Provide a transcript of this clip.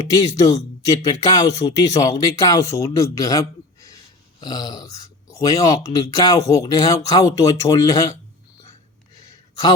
ที่1 789สูตรที่2ได้901นะครับ หวยออก196นะครับ เข้าตัวชนเลยฮะ เข้า